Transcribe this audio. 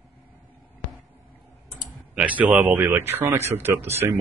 And I still have all the electronics hooked up the same